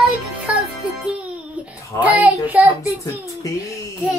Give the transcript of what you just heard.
Tiger comes to tea. Tiger comes to tea.